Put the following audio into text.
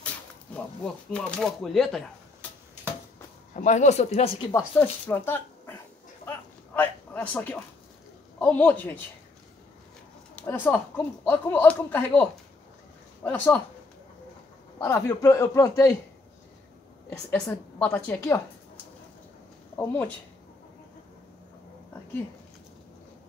Uma boa colheita. Imaginou se eu tivesse aqui bastante plantado? Olha só aqui, ó. Olha o monte, gente. Olha só, olha como carregou. Olha só. Maravilha, eu plantei essa batatinha aqui, ó. Olha o monte. Aqui.